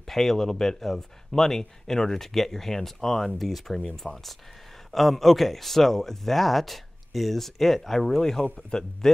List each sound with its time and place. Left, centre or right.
0.0 s speech: centre